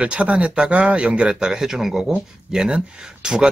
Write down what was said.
차단했다가 연결했다가 해주는 거고, 얘는 두 가닥.